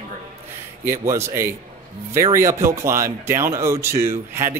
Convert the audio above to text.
It was a very uphill climb, down 0-2, had to